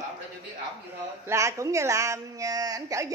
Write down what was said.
Để cho biết ổng vậy thôi. Là cũng như là anh trở.